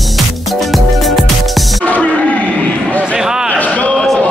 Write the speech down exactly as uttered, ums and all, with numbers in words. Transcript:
Say hi.